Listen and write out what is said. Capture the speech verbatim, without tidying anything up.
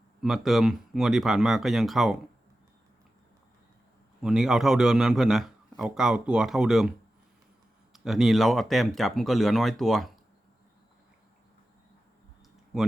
มาเติมงวดที่ผ่านมาก็ยังเข้า วันนี้เอาเท่าเดิมนั้นเพื่อนนะเอาเก้าตัวเท่าเดิม แล้วนี่เราเอาแต้มจับมันก็เหลือน้อยตัว